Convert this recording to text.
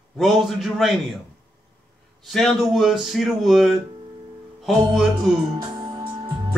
Rose and geranium, sandalwood, cedarwood, whole wood oud.